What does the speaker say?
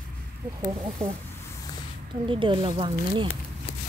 โอ้โห โอ้โห ต้องได้เดินระวังนะเนี่ย